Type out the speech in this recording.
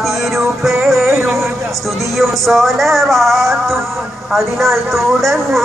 തിരുപേരും സ്തുതിയും സ്വലവാത്തും അതിനാൽ തുടങ്ങും.